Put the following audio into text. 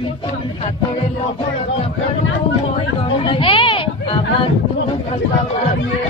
হাতেৰে।